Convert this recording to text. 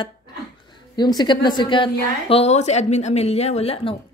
Yung sikat na sikat. Oo, si Admin Amelia, wala. No.